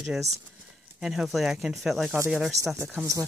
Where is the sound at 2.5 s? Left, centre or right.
Right.